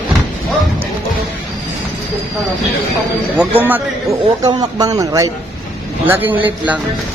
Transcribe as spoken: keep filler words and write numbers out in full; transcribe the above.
Huwag kang mak huwag kang makbang ng right. Laging left lang.